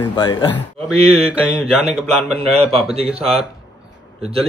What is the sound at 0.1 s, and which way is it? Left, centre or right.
Speech, centre.